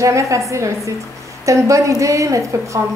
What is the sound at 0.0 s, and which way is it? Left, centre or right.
A woman's voice, right.